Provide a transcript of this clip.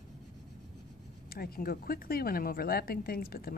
I can go quickly when I'm overlapping things, but then